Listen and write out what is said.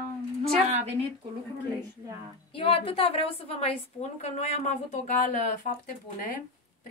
Nu a venit cu lucrurile și le-a. Eu atâta vreau să vă mai spun că noi am avut o gală Fapte Bune.